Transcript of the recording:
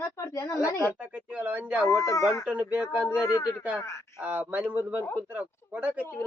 ಕೊಡ್ತೀಯ ನಮ್ಮ ಮನೆಗೆ? ಕಟ್ಟಕತ್ತೀವಲ್ಲ ಒಂದೇ ಒಟ್ಟು ಗಂಟನು ಬೇಕಂದ್ರೆ ಇಟ್ಟಿಟ್ಕ ಮನೆ ಮುಂದ್ ಬಂದ್ ಕುಂತ್ರ ಕೊಡಕತ್ತೀವಿ.